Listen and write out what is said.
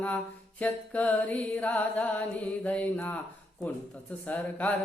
शेतकरी राजानी दैना कोणतंच सरकार.